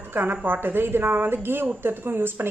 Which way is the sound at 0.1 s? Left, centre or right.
Right.